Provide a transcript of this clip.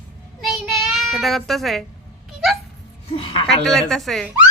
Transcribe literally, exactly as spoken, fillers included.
কেটা করতেছে? কাটতে লাগতেছে।